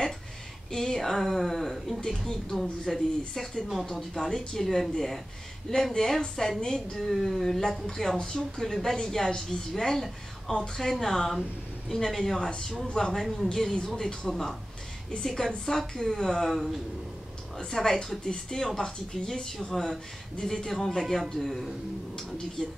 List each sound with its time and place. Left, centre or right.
0.7 s speech: centre
3.8 s speech: centre
6.6 s a woman's voice: centre
7.0 s speech: centre
10.9 s speech: centre
12.4 s a woman's voice: centre
17.6 s speech: centre